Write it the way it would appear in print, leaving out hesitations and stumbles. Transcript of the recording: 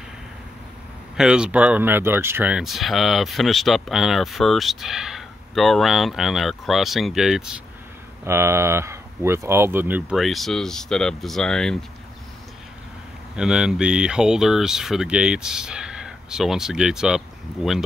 Hey, this is Bart with Maddog's Trains. Finished up on our first go around on our crossing gates with all the new braces that I've designed, and then the holders for the gates. So once the gate's up, wind